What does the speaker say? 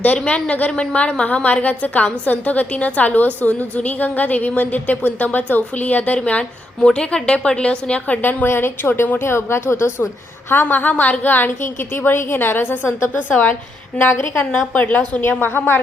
दरम्यान नगर मनमाड महामार्गाचं काम संथ गतीनं चालू असून जुनी गंगा देवी मंदिर ते पुणतांबा चौफुली या दरम्यान मोठे खड्डे पडले असून या खड्ड्यांमुळे अनेक छोटे मोठे अपघात होत असून हा महामार्ग आणखी किती बळी घेणार असा संतप्त सवाल नागरिकांना पडला असून या महामार्ग.